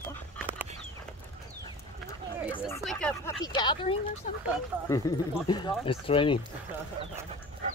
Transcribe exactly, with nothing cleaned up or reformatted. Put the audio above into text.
Is this like a puppy gathering or something? It's training.